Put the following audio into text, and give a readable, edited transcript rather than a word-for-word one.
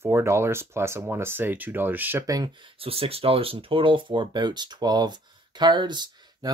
$4 plus, I want to say $2 shipping. So $6 in total for about 12 cards. Now